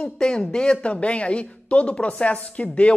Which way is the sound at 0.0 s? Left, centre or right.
Left.